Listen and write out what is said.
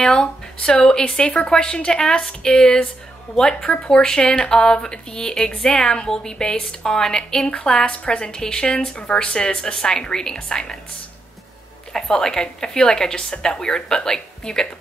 So a safer question to ask is, what proportion of the exam will be based on in-class presentations versus assigned reading assignments? I feel like I just said that weird, but like you get the